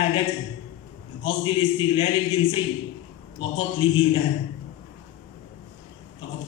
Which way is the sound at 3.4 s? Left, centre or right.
Centre.